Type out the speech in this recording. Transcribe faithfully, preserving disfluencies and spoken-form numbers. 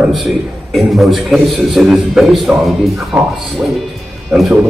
Currency. In most cases, it is based on the cost. Wait until the